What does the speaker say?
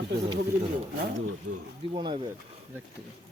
দিব না এবার।